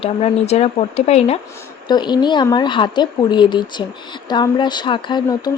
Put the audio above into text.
আমরা নিজেরা পরতে পারি না, তো ইনি আমার হাতে পরিয়ে দিচ্ছেন। তো আমরা শাখা, নতুন।